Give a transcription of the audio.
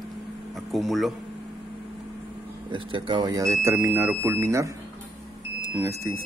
Acúmulo. Este acaba ya de terminar o culminar en este instante.